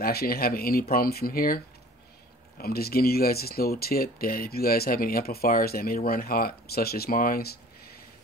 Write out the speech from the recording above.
I shouldn't have any problems from here. I'm just giving you guys this little tip that if you guys have any amplifiers that may run hot, such as mine,